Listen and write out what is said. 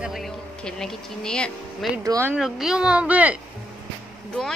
खेलने की चीज नहीं है। मेरी ड्राइंग रखी है वहाँ पे, ड्राइंग।